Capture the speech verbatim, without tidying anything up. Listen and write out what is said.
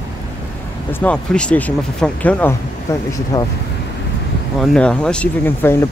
It's not a police station with a front counter. I think they should have on there. Let's see if we can find a